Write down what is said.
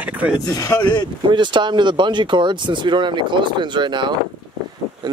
That's about it. We just tie them to the bungee cords since we don't have any clothespins right now. And